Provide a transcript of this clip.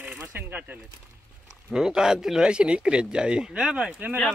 Machine કાઢેલે. હું કાં રસી નીકળી જ જાય. લે ભાઈ, કેમેરા.